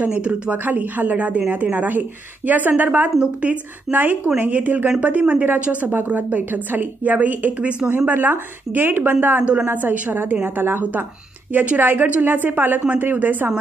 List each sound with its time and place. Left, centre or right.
0.0 s a woman's voice: right
9.4 s a woman's voice: right
9.7 s a woman's voice: right